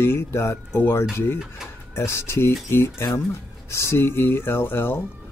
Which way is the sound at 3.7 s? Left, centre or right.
Left.